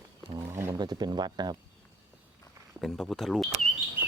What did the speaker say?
อ๋อข้างบนก็จะเป็นวัดนะครับ เป็นพระพุทธรูป